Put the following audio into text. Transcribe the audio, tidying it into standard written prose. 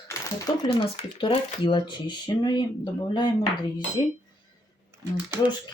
Картопля у нас 1,5 кіла чищеної. Додаємо дріжджі. Трошки.